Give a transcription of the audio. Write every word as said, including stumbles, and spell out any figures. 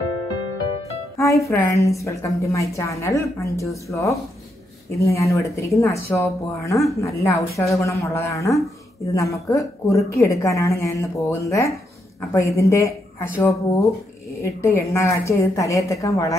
Hi friends, welcome to my channel Manju's vlog. ഇന്ന് ഞാൻ എടുത്തിരിക്കുന്ന അശോകപ്പൂവാണ്. നല്ല ഔഷധ ഗുണമുള്ളതാണ്. ഇത് നമുക്ക് കുറുക്കിയെടുക്കാനാണ് ഞാൻ ഇന്ന് പോകുന്നത്. അപ്പോൾ ഇതിന്റെ അശോകപ്പൂ ഇട്ട് എണ്ണ കാച്ചി ഇത് തലയിൽ തേക്കാൻ വളരെ